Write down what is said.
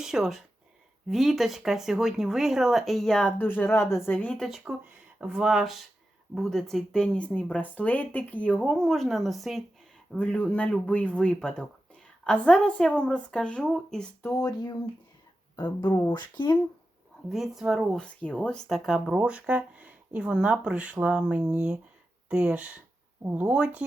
Що ж, Віточка сьогодні виграла, і я дуже рада за Віточку. Ваш буде цей тенісний браслетик, його можна носити на будь-який випадок. А зараз я вам розкажу історію брошки від Сваровські. Ось така брошка, і вона прийшла мені теж у лоті.